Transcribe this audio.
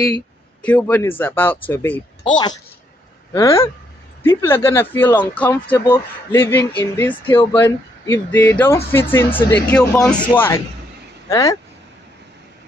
Kilburn is about to be posh. Huh? People are gonna feel uncomfortable living in this Kilburn if they don't fit into the Kilburn swag. Huh?